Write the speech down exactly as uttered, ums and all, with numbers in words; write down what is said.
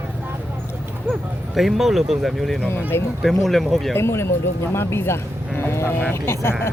ဘိန်းမုတ်လိုပုံစံမျိုးလေးနော်မ ဘိန်းမုတ် ဘိန်းမုတ်လည်းမဟုတ်ပြန် ဘိန်းမုတ်လည်းမဟုတ်တော့မြန်မာပီဇာ မြန်မာပီဇာ။